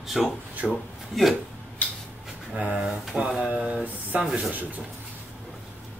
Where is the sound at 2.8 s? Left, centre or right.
Centre.